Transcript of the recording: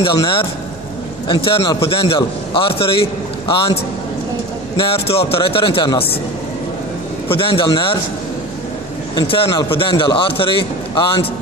Nerve, internal pudendal artery and nerve to obturator internus. Pudendal nerve, internal pudendal artery and